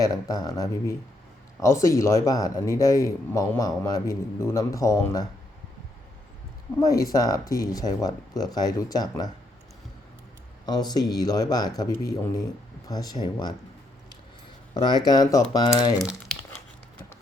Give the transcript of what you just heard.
ต่างๆนะพี่ๆ เอา400 บาท อันนี้ได้เหมาเหมามาพี่ดูน้ำทองนะ ไม่ทราบที่ชัยวัฒน์เผื่อใครรู้จักนะ เอา400 บาทครับพี่ๆองค์นี้ พระชัยวัฒน์ รายการต่อไป